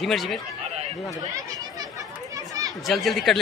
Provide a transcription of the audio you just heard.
झिमिर झिमिर जल्दी जल्दी कर।